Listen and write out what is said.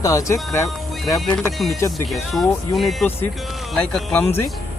আছে, গ্র্যাব রেলটা একটু নিচের দিকে, so you need to sit like a clumsy.